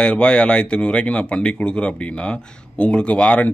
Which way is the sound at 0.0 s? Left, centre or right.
Centre.